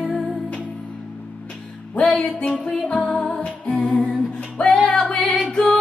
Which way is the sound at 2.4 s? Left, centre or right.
Left.